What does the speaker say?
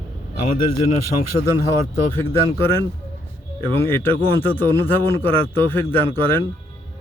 আমাদের জন্য সংশোধন হওয়ার তৌফিক দান করেন এবং এটাকেও অন্তত অনুধাবন করার তৌফিক দান করেন।